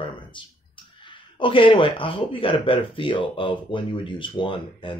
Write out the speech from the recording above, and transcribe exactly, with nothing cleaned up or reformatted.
Experiments. Okay, anyway, I hope you got a better feel of when you would use one and